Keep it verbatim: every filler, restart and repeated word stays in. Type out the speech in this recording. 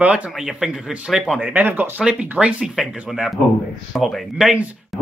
Inadvertently your finger could slip on it. Men have got slippy, greasy fingers when they're hobbing. Men's